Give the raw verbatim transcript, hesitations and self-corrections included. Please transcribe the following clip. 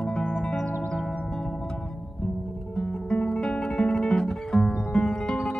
(no speech)